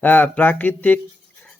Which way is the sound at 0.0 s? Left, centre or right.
Left.